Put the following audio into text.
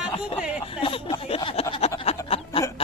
Takut deh.